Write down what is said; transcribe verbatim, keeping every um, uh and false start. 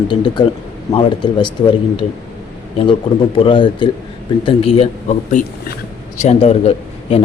திண்டுக்கல் மாவட்டத்தில் வசித்து வருகின்றேன். எங்கள் குடும்பம் பொருளாதாரத்தில் பின்தங்கிய வகுப்பை சேர்ந்தவர்கள். என்.